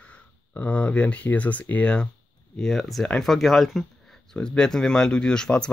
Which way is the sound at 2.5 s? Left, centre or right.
Centre.